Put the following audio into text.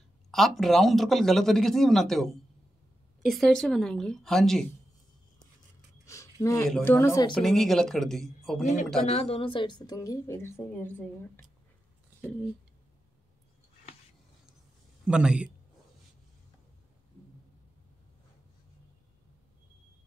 आप round circle गलत तरीके से नहीं बनाते हो। इस साइड से बनाएंगे। हाँ जी, मैं दोनों साइड से ओपनिंग ही गलत कर दी, ओपनिंग मिटा दी। बना दोनों साइड से दूंगी, इधर से भी इधर से भी। फिर भी बनाइए।